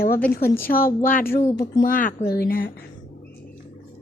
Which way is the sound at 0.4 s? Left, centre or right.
Centre.